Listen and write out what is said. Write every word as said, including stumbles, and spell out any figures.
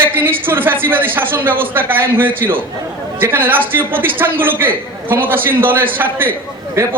একটি নিষ্ঠুর ফ্যাসিবাদী শাসন ব্যবস্থা কায়েম হয়েছিল, যেখানে রাষ্ট্রীয় প্রতিষ্ঠানগুলোকে ক্ষমতাসীন দলের স্বার্থে।